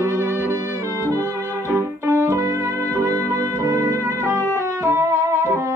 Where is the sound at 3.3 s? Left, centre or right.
Right.